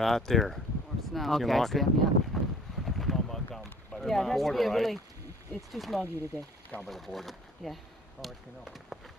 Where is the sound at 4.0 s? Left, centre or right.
Centre.